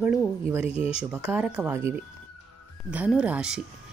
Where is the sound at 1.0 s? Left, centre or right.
Centre.